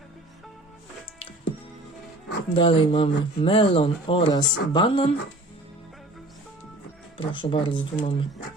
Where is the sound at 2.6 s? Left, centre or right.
Centre.